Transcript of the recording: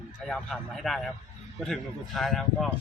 พยายามผ่านมาให้ได้ครับก็ถึงหลุมสุดท้ายแล้วก็